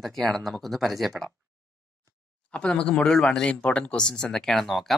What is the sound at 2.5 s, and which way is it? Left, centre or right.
Speech, centre.